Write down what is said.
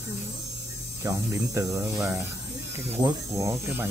Chọn điểm tựa và cái quất của cái bàn.